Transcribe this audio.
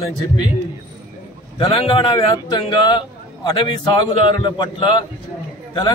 అని చెప్పి తెలంగాణ వ్యాప్తంగా అటవీ సాగుదారుల పట్ల.